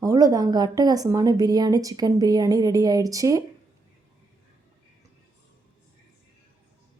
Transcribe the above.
அவ்வளோதாங்க, அட்டகாசமான biryani, chicken biryani ready ஆயிடுச்சு.